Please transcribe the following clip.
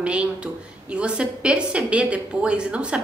E você perceber depois e não saber.